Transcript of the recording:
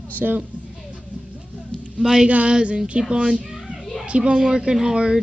So bye, you guys, and keep on working hard.